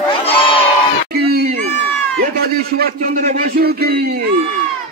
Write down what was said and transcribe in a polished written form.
কি নেতাজি সুভাষচন্দ্র বসু কি?